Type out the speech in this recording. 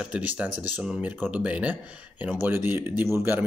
Distanze, adesso non mi ricordo bene e non voglio divulgarmi.